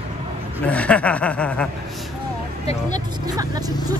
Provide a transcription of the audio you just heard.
Tak nie czuć klimat, znaczy czuć.